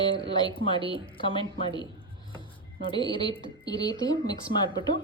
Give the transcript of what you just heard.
Like ಮಾಡಿ, comment ಮಾಡಿ. ನೋಡಿ, ಈ ರೀತಿ ಮಿಕ್ಸ್ ಮಾಡಿಬಿಟ್ಟು.